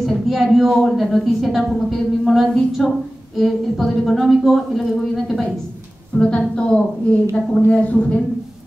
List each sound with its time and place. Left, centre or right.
0.0 s a sound: centre
0.8 s a woman's voice: centre
6.1 s a woman's voice: centre